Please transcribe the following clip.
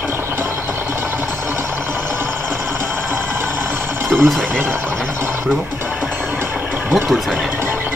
ちょっとうるさいね、やっぱね。これももっとうるさいね。